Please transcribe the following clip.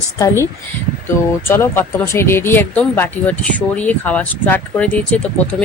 থালি। তো চলো, কর্তামশাই রেডি একদম, বাটি বাটি সরিয়ে খাওয়া স্টার্ট করে দিয়েছে। তো প্রথমে।